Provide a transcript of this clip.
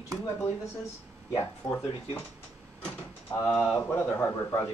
I believe this is? Yeah, 432. What other hardware project?